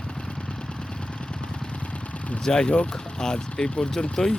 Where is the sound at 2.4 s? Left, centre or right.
Centre.